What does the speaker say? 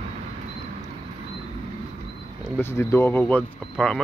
And this is the Doverwood apartment.